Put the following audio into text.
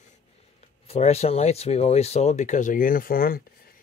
Fluorescent lights we've always sold because they're uniform.